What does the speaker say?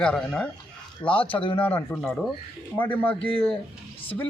గారు ఆయన లా చదివినాడు అంటున్నాడు. మరి మాకు సివిల్.